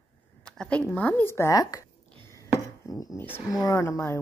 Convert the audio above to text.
I think Mommy's back. Give me some more on my